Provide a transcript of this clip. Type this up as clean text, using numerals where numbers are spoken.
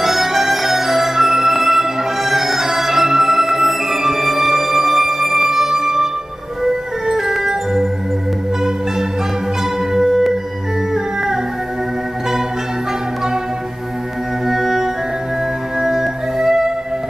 (no speech)